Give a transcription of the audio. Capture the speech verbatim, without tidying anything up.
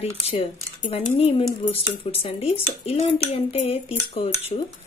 Rich, ఇవన్నీ immune boosting foods అండి. So ఇలాంటివి అంటే తీసుకోవచ్చు.